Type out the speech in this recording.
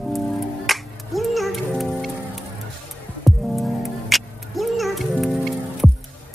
You know. You know.